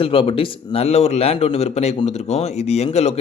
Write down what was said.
Properties நல்ல ஒரு land ஒன்று விற்பனை கொண்டு வந்திருக்கோம். இது எங்கே?